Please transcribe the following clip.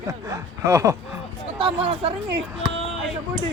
Oo. Tama na sa ring eh. Ay, sa board eh.